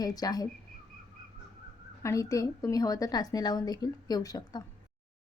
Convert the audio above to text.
घ्यायचे आहेत आणि ते तुम्ही हवं तर टाचणी लावून देखील घेऊ शकता.